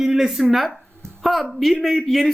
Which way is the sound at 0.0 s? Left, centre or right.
Centre.